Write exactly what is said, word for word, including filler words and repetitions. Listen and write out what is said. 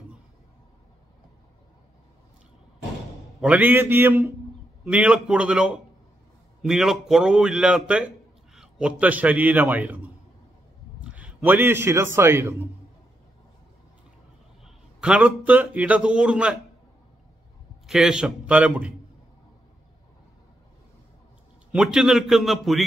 വളരെയധികം നീളക്കൂടുതലോ നീളക്കുറവോ ഇല്ലാത്ത ഒത്ത ശരീരമായിരുന്നു. വലിയ ശിരസ്സായിരുന്നു. കറുത്ത് ഇടതൂർന്ന കേശം, തലമുടി, മുറ്റി നിൽക്കുന്ന പുരി.